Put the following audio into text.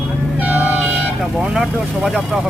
একটা বর্ণাঢ্য শোভাযাত্রা।